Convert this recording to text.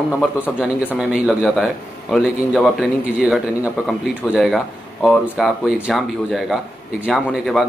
Number तो सब joining के समय में ही लग जाता है, और लेकिन जब आप ट्रेनिंग कीजिएगा, ट्रेनिंग आपका कंप्लीट हो जाएगा और उसका आपको एग्जाम भी हो जाएगा। एग्जाम होने के बाद।